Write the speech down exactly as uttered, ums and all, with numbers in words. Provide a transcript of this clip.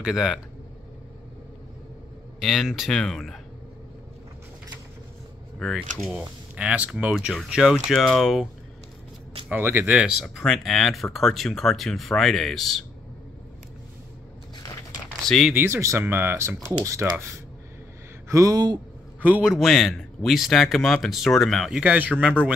Look at that. In tune. Very cool. Ask Mojo Jojo. Oh, look at this. A print ad for Cartoon Cartoon Fridays. See, these are some uh, some cool stuff. Who who would win? We stack 'em up and sort 'em out. You guys remember when